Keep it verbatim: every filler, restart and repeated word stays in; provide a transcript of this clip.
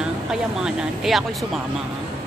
Kayamanan. Kaya ako'y sumama.